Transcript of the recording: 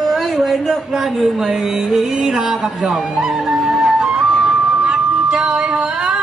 Ơi, nước ra như mây ra các dòng. Mặt trời.